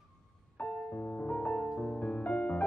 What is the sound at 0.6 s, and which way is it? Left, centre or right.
Music, left.